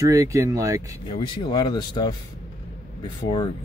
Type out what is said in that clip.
Freaking like... Yeah, we see a lot of this stuff before.